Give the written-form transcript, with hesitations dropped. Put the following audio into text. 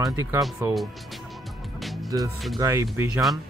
Warranty Cup. So this guy Bijan.